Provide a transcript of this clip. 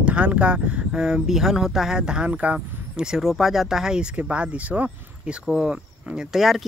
धान का बिहन होता है, धान का इसे रोपा जाता है, इसके बाद इसको तैयार किया।